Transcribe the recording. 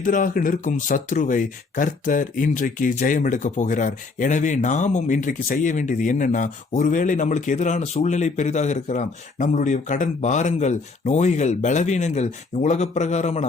எதிராக நிற்கும் சத்ருவை கர்த்தர் இன்றைக்கு ஜெயம் எடுக்க போகிறார். எனவே நாமும் இன்றைக்கு செய்ய வேண்டியது என்னன்னா, ஒருவேளை நம்மளுக்கு எதிரான சூழ்நிலை பெரிதாக இருக்கலாம், நம்மளுடைய கடன் பாரங்கள், நோய்கள், பலவீனங்கள், உலக பிரகாரமான